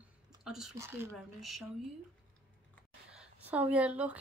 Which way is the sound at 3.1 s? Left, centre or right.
Centre.